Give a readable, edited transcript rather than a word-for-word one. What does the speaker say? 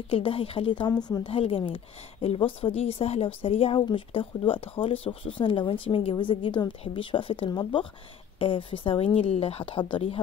ده هيخلي طعمه في منتهى الجمال. الوصفة دي سهلة وسريعة ومش بتاخد وقت خالص، وخصوصا لو انتي متجوزة جديد وما بتحبيش وقفه المطبخ. في ثواني اللي هتحضريها.